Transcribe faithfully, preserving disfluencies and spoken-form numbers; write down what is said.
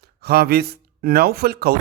Hafiz Naufal.